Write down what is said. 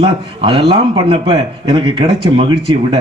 அதெல்லாம் பண்ணப்ப எனக்கு கிடைச்ச மகிழ்ச்சியை விட.